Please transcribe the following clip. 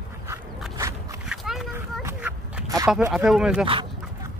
아빠 앞에 보면서.